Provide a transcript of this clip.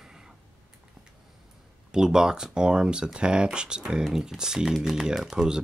Blue box arms attached, and you can see the